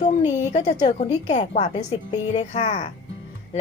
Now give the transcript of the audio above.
ช่วงนี้ก็จะเจอคนที่แก่กว่าเป็น10 ปีเลยค่ะ